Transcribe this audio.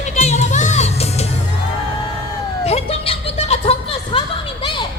여러분? 대통령부터가 전과 사범인데.